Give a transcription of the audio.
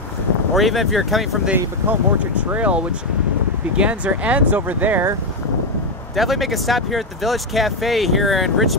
Or even if you're coming from the Macomb Orchard Trail, which begins or ends over there, definitely make a stop here at the Village Cafe here in Rich.